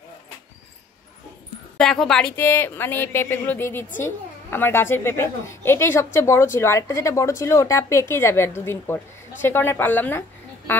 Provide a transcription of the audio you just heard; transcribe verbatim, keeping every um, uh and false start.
দেখো বাড়িতে মানে এই পেঁপেগুলো দিয়ে দিচ্ছি, আমার গাছের পেঁপে। এটাই সবচেয়ে বড় ছিল, আরেকটা যেটা বড় ছিল ওটা পেকে যাবে আর দুদিন পর, সে কারণে পারলাম না।